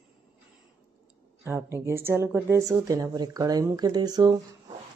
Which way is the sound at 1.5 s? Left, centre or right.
Centre.